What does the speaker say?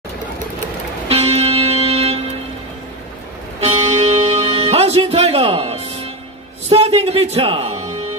阪神タイガーススターティングピッチャー。